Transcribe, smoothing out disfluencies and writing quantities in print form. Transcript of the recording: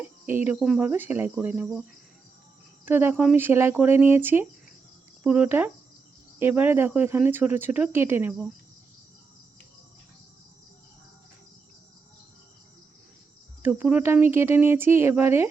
এইরকমভাবে সেলাই করে নেব। তো দেখো আমি সেলাই করে নিয়েছি পুরোটা। এবারে দেখো এখানে ছোট ছোট কেটে নেব। তো পুরোটা আমি কেটে নিয়েছি। এবারে।